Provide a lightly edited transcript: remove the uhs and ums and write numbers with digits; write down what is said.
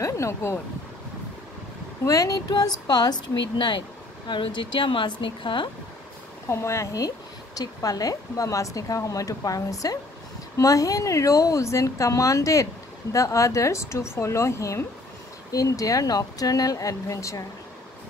নগ'ল। When it was past midnight, আৰু যেতিয়া মাজনিশা সময় আহি ঠিক পালে বা মাজনিশা সময়টো পাৰ হৈছে, Mahen rose and commanded the others to follow him in their nocturnal adventure.